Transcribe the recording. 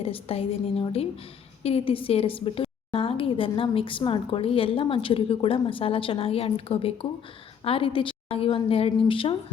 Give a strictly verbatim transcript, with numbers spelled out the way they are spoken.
ಸೇರಿಸ್ತಾ ಇದ್ದೀನಿ ನೋಡಿ. ಈ ರೀತಿ ಸೇರಿಸ್ಬಿಟ್ಟು ಚೆನ್ನಾಗಿ ಇದನ್ನು ಮಿಕ್ಸ್ ಮಾಡ್ಕೊಳ್ಳಿ. ಎಲ್ಲ ಮಂಚೂರಿಗೂ ಕೂಡ ಮಸಾಲ ಚೆನ್ನಾಗಿ ಅಂಟ್ಕೋಬೇಕು. ಆ ರೀತಿ ಚೆನ್ನಾಗಿ ಒಂದೆರಡು ನಿಮಿಷ.